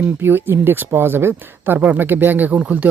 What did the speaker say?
MPO index পাওয়া যাবে। তারপর আপনাকে ব্যাঙ্ক অ্যাকাউন্ট খুলতে।